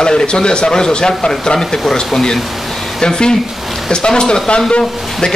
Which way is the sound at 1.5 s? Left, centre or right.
Centre.